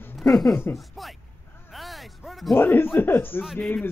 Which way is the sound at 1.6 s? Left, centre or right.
Centre.